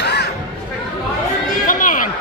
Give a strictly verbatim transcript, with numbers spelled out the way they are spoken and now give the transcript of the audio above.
Come on.